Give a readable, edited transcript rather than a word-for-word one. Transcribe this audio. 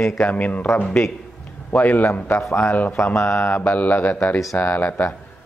Min rabbik wa illam taf'al fama ballaghta risalatah.